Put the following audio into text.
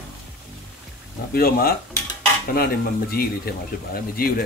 နော်ပြီးတော့မှခဏနေမကြီးလေးထည့်မှာဖြစ်ပါတယ်။မကြီးကိုလည်း